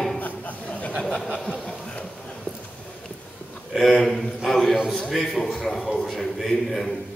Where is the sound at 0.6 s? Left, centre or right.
Left.